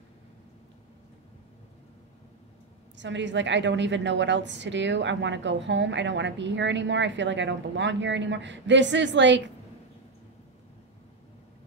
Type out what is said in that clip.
Somebody's like, I don't even know what else to do. I want to go home. I don't want to be here anymore. I feel like I don't belong here anymore. This is like